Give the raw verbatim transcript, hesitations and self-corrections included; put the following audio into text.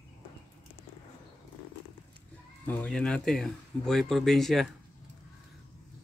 Oh, yan natin. Buhay probinsya.